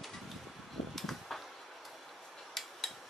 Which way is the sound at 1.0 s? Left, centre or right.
Centre.